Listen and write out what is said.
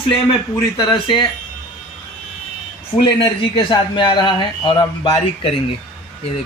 Flame है पूरी तरह से फुल एनर्जी के साथ में आ रहा है और अब बारीक करेंगे। ये देखो।